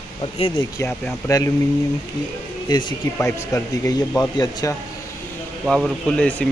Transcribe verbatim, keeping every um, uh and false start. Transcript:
और ये देखिए आप यहाँ पर एल्यूमिनियम की एसी की पाइप्स कर दी गई है, बहुत ही अच्छा पावरफुल एसी।